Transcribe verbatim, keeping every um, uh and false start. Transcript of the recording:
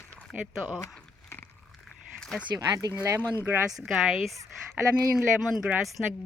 Ito oh. Tapos yung ating lemongrass, guys. Alam niyo yung lemongrass, nag